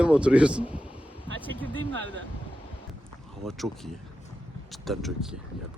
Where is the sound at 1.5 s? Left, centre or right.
Centre.